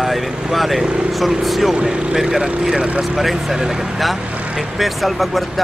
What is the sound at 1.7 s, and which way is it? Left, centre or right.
Speech, right.